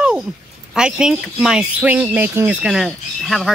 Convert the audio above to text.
I think my swing making is gonna have a hard